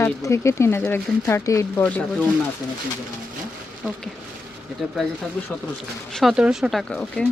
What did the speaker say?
4 থেকে 3000, একদম 38 বডি। সাথে ওড়না আছে ম্যাচিং করা। ওকে। এটা প্রাইস থাকবে 1700 টাকা। 1700 টাকা, ওকে।